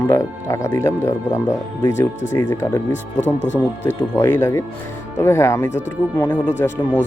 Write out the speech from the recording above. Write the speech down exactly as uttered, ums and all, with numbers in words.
আমরা টাকা দিলাম, দেওয়ার পর আমরা ব্রিজে উঠতেছি। এই যে কাঠের ব্রিজ, প্রথম প্রথম উঠতে একটু ভয়ই লাগে, তবে হ্যাঁ, আমি যতটুকু মনে হলো যে আসলে।